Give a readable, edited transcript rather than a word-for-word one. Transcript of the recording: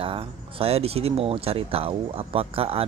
Saya di sini mau cari tahu apakah